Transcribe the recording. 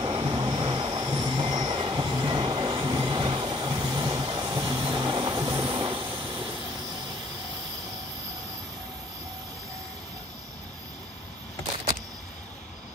(no speech)